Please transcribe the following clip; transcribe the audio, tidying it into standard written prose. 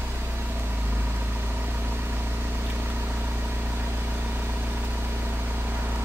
(no speech)